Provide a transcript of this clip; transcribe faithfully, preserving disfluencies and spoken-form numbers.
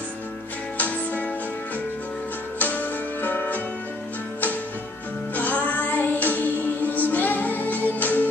Wise men.